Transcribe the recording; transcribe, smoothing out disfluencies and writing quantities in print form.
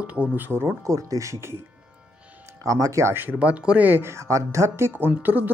অনুসরণ করতে শিখি। আমাকে আশীর্বাদ করে আধ্যাত্মিক।